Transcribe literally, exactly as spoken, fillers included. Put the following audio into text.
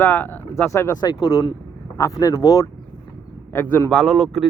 যাচাই বাছাই করুন, আপনার ভোট একজন ভালো লোককে।